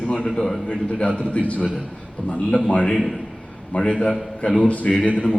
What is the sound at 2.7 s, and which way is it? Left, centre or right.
A man's voice, left.